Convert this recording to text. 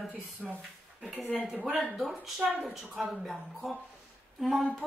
Tantissimo, perché si sente pure il dolce del cioccolato bianco, ma un po'